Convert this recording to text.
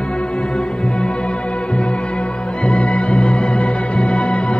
(no speech)